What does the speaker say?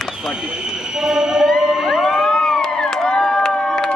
Got it.